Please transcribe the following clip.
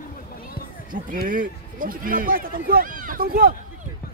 Joue pied, joue pied. T'attends quoi? T'attends quoi?